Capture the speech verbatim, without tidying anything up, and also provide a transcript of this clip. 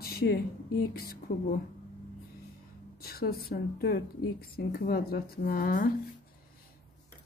iki x kubu çıxılsın dörd x-in kvadratına.